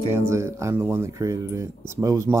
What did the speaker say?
It. I'm the one that created it. It was my